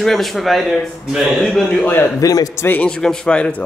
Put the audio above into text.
Instagram is verwijderd. Die van Ruben nu. Oh ja, Willem heeft 2 Instagrams verwijderd.